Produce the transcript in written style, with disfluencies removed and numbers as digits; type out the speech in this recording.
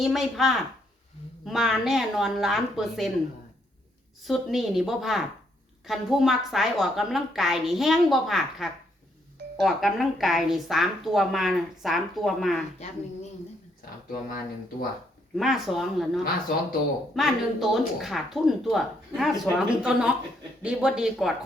ไม่พลาด มาแน่นอนล้านเปอร์เซ็นต์ สุดนี่นี่บ่พลาด คันผู้มักสายออกกำลังกายนี่แห้งบ่พลาดคักออกกำลังกายนี่สามตัวมานะสามตัวมา จับนิ่งๆนะ สามตัวมาหนึ่งตัว มาสองแล้วเนาะ มาสองตัว มาหนึ่งโตนขาดทุนตัวมาสองตัวเนาะดีบ่ดีกอด